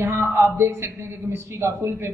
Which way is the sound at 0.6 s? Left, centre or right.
Right.